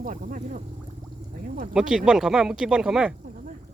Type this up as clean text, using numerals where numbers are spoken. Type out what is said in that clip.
บ่อนเขามาพี่น้อง ไปยังบ่อน เมื่อกี้บ่อนเขามาเมื่อกี้บ่อนเขามา บ่อนเขามา